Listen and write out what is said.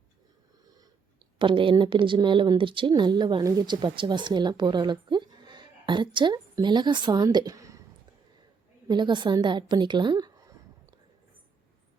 பாருங்கள், எண்ணெய் பிரிஞ்சு மேலே வந்துருச்சு. நல்லா வணங்கிருச்சு. பச்சை வாசனையெல்லாம் போகிற அளவுக்கு அரைச்ச மிளகாய் சாந்து ஆட் பண்ணிக்கலாம்.